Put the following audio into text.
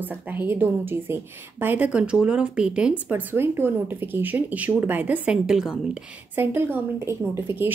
सकता है ये दोनों चीज़ें। By the controller of patents pursuant to a notification issued by the central government. Central government एक नोटिफिकेशन।